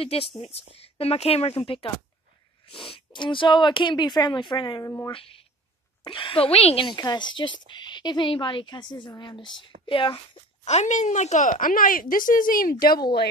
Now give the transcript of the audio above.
The distance that my camera can pick up. And so I can't be family friendly anymore. But we ain't gonna cuss, just if anybody cusses around us. Yeah. I'm in like a, I'm not, this isn't even double A.